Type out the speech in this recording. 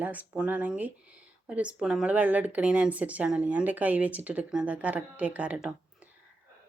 സ്പൂണാണെങ്കിൽ ഒരു സ്പൂൺ. നമ്മൾ വെള്ളം എടുക്കണതിനനുസരിച്ചാണല്ലോ ഞാൻ എന്റെ കൈ വെച്ചിട്ട് എടുക്കണത്, കറക്റ്റ് ആക്കാരം കേട്ടോ.